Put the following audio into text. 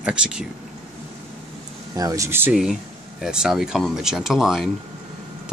Execute. Now, as you see, it's now become a magenta line. The